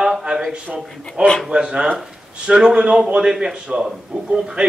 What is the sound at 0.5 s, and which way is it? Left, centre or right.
A man's voice, right.